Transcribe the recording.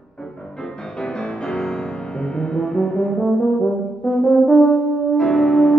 (no speech)